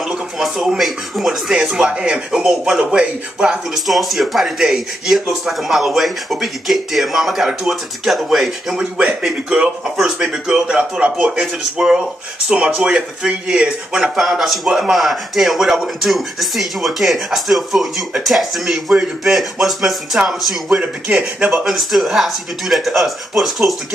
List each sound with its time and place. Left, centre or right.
0.0 s speech: centre
3.7 s speech: centre
10.2 s speech: centre
20.8 s speech: right
21.6 s speech: centre